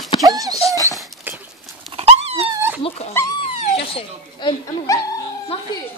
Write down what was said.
Jesus. Look at her. Jesse. Emily. Matthew.